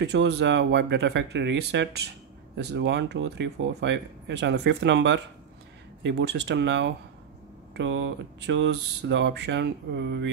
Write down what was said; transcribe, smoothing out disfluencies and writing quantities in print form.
To choose wipe data factory reset. This is 1 2 3 4 5. It's on the fifth number. Reboot system now. To choose the option, we